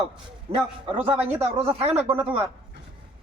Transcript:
নাও, রোজা ভাঙিয়ে দাও, রোজা থাকা লাগবো না তোমার।